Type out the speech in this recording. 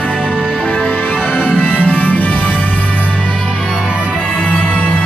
(no speech)